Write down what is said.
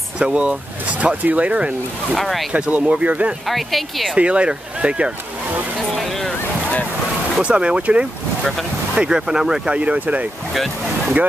So we'll talk to you later and All right. catch a little more of your event. All right, thank you. See you later. Take care. What's up, man? What's your name? Griffin. Hey, Griffin. I'm Rick. How you doing today? Good. Good.